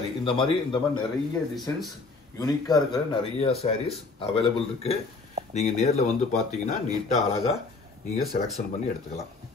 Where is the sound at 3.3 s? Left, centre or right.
Left.